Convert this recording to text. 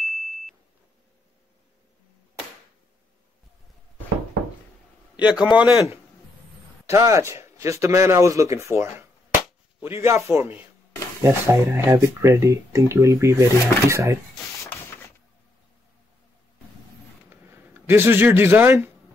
Yeah, come on in. Taj, just the man I was looking for. What do you got for me? Yes, sire, I have it ready. Think you will be very happy, sire. This is your design?